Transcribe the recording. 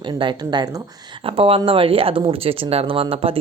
ഉണ്ടായിട്ടുണ്ടായിരുന്നു. അപ്പോൾ വന്ന വഴി അത് മുറിച്ച് വെച്ചിട്ടുണ്ടായിരുന്നു. വന്നപ്പോൾ.